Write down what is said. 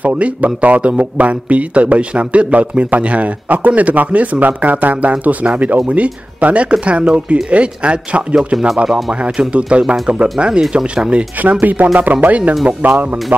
Phone នេះបន្តទៅមុខបាន2ទៅ3ឆ្នាំទៀតដោយគ្មានបញ្ហា។ អរគុណអ្នកទាំងអស់គ្នាសម្រាប់ការតាមដានទស្សនាវីដេអូមួយនេះ។ តើអ្នកគិតថា Nokia 8 អាចឆក់យកចំណាប់អារម្មណ៍មហាជនទូទៅបានកម្រិតណានាចុងឆ្នាំនេះ? ឆ្នាំ2018នឹងមកដល់មិនដ